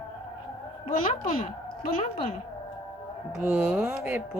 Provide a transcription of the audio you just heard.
Bunu, bunu. Bunu, bunu. Bu ve bu.